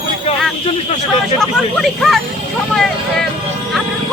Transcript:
সকল পরীক্ষার সময়।